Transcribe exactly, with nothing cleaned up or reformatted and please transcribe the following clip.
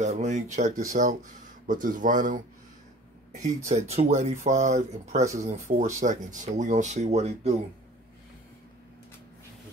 That link, check this out. But this vinyl heats at two eighty-five and presses in four seconds. So we're gonna see what it do.